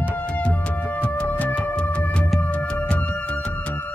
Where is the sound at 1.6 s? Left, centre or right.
Left.